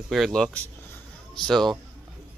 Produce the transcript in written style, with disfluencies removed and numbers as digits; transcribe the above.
Weird looks. So.